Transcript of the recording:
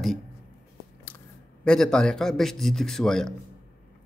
بهذه الطريقة باش تزيدك سوايع.